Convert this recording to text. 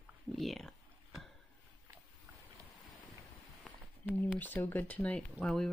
Yeah. And you were so good tonight while we were.